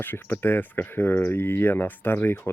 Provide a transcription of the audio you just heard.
ПТС-ках і є на старих.